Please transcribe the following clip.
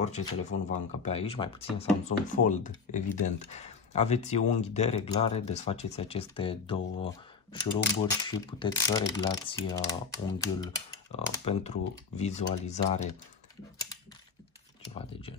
Orice telefon va încăpea aici, mai puțin Samsung Fold, evident. Aveți unghi de reglare, desfaceți aceste două șuruburi și puteți să reglați unghiul pentru vizualizare, ceva de genul.